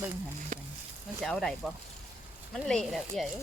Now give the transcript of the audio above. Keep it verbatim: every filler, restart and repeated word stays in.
บิ่งหันไปมันจะเอาได้บ่ มันเละแล้วเอี่ย